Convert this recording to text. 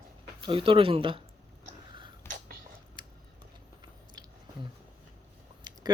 여기 떨어진다.